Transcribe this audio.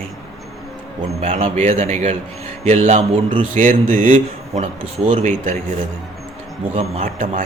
உன் மனவேதனைகள் எல்லாம் ஒன்று சேர்ந்து உனக்கு சோர்வை தருகிறது. முகம் ஆட்டமாகி.